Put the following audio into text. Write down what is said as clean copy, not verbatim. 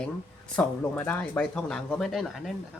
งส่องลงมาได้ใบทองหลางก็ไม่ได้หนาแน่นนะครับ